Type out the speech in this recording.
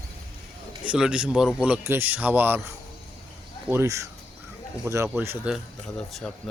16 December উপলক্ষে সাভার উপজেলা পরিষদে দেখা যাচ্ছে আপনার।